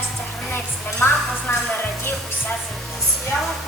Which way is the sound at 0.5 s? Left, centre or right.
Left.